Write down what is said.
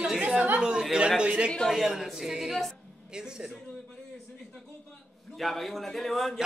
Ese ángulo de tirando directo ahí al... En cero. Ya, apaguemos la tele, weón. Ya.